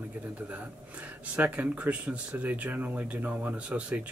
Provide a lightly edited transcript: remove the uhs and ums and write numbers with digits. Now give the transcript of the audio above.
To get into that. Second, Christians today generally do not want to associate